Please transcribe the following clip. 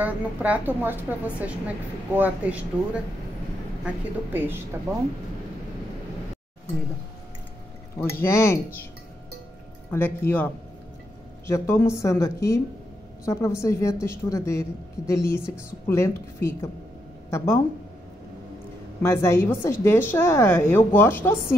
No prato eu mostro pra vocês como é que ficou a textura aqui do peixe, tá bom? Comida. Ô, gente, olha aqui, ó. Já tô almoçando aqui, só pra vocês verem a textura dele. Que delícia, que suculento que fica, tá bom? Mas aí vocês deixam, eu gosto assim.